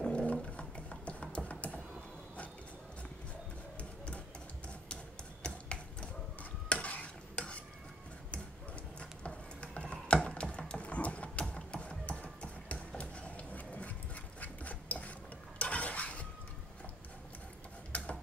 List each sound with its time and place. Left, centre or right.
0.3 s music: left
3.7 s printer: left
5.4 s a sound: centre
6.7 s stir: left
9.2 s stir: left
10.7 s horse: left
11.4 s a sound: centre
15.6 s dishes: left
17.9 s a sound: left